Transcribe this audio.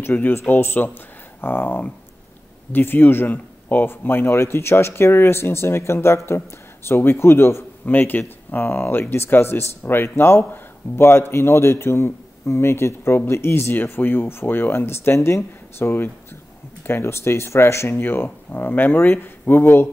Introduce also diffusion of minority charge carriers in semiconductor. So we could have make it like discuss this right now, but in order to make it probably easier for you for your understanding, so it kind of stays fresh in your memory, we will